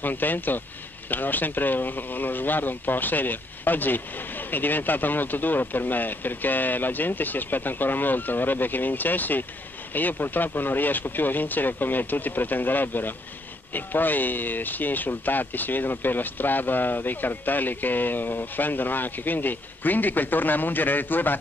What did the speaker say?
Contento, ho sempre uno sguardo un po' serio. Oggi è diventato molto duro per me perché la gente si aspetta ancora molto, vorrebbe che vincessi e io purtroppo non riesco più a vincere come tutti pretenderebbero. E poi si è insultati, si vedono per la strada dei cartelli che offendono anche, quindi... Quindi quel torna a mungere le tue vacche.